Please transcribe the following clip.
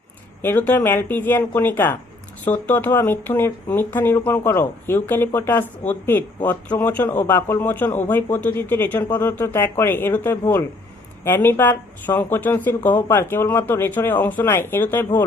এর উত্তর ম্যালপিজিয়ান কণিকা। সত্য অথবা মিথ্যা নিরূপণ করো। ইউক্যালিপটাস উদ্ভিদ পত্রমোচন ও বাকলমোচন উভয় পদ্ধতিতে রেচন পদার্থ ত্যাগ করে। এর উত্তর ভুল। অ্যামিবার সংকোচনশীল গহ্বর কেবলমাত্র রেচনে অংশ নেয়। এর উত্তর ভুল।